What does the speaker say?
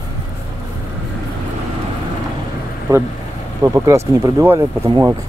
По покраске не пробивали, потому как